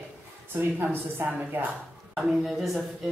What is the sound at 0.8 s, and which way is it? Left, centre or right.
Speech, right.